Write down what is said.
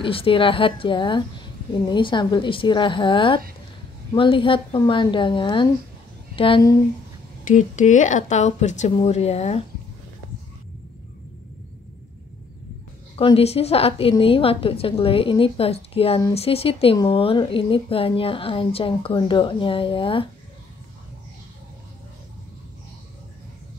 Istirahat ya. Ini sambil istirahat melihat pemandangan dan dede atau berjemur ya. Kondisi saat ini Waduk Cengklik ini bagian sisi timur ini banyak enceng gondoknya ya.